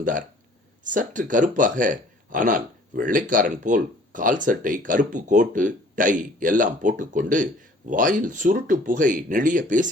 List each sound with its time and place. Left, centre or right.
0.0 s speech: right